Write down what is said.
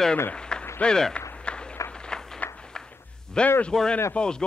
There a minute. Stay there. There's where NFOs go.